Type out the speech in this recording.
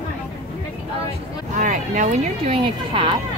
All right, now when you're doing a cat,